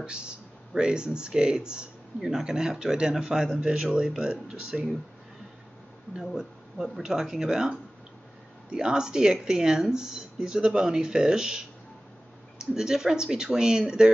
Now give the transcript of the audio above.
Sharks, rays, and skates. You're not going to have to identify them visually, but just so you know what we're talking about. The osteichthyans, these are the bony fish. The difference between,